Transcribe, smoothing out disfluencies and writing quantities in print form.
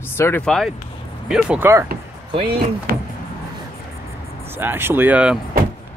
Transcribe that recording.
Certified. Beautiful car. Clean. It's actually a